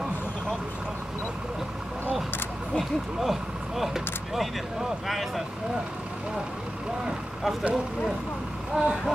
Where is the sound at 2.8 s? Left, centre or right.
Centre.